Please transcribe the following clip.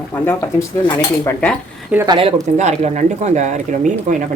வந்தால் 10 நிமிஷத்துல நானே க்ளீன் பண்ணிட்டேன். இல்லை கடையில் கொடுத்துருந்தா 1/2 கிலோ நண்டுக்கும் அந்த 1/2 கிலோ மீனுக்கும் என்ன.